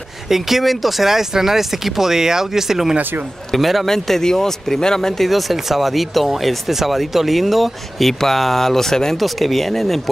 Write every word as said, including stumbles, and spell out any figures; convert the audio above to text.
¿En qué evento será estrenar este equipo de audio, esta iluminación? Primeramente Dios, primeramente Dios el sabadito, este sabadito lindo y para los eventos que vienen en